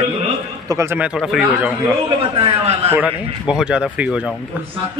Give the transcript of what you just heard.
तो कल से मैं थोड़ा फ्री हो जाऊँगा, थोड़ा नहीं बहुत ज़्यादा फ्री हो जाऊँगा।